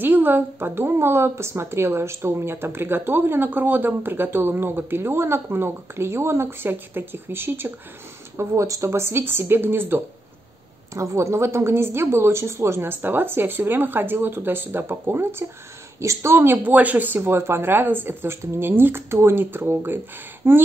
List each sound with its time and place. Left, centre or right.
0.0 s a woman's voice: right
8.4 s a woman's voice: right